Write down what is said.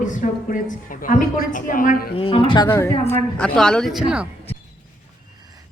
পরিশ্রম করেছি, আমি করেছি, আমার সাদা হয়ে আমার আর তো আলো দিচ্ছে না।